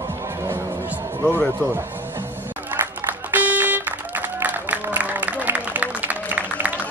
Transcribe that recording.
Dobro je to.